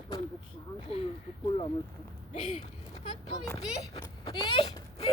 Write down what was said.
한 골, 두 골 남았어. 한 골이지? 에이.